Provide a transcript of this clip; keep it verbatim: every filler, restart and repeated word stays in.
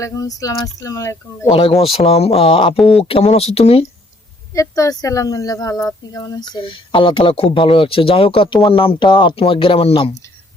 ওয়ালাইকুম আসসালাম, আসসালামু আলাইকুম ভাই। ওয়ালাইকুম আসসালাম। আহ, আপু কেমন আছো তুমি? এই তো আছি আলহামদুলিল্লাহ ভালো, আপনি কেমন আছেন? আল্লাহ তাআলা খুব ভালো রাখছে। যাই হোক, আর তোমার নামটা আর তোমার গ্রামের নাম?